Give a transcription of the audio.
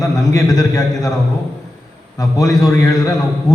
ನಮಗೆ ಬೆದರಿಕೆ ಹಾಕ್ತಿದ್ದಾರೆ ಅವರು. ನಾವು ಪೊಲೀಸವ್ರಿಗೆ ಹೇಳಿದ್ರೆ ನಾವು.